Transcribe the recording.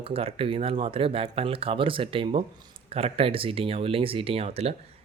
Correct വീണാൽ മാത്രമേ back panel cover set ചെയ്യുമ്പോൾ കറക്റ്റായിട്ട് സീറ്റിംഗ് ആവും, ഇല്ലെങ്കിൽ സീറ്റിംഗ് ആവത്തില്ല.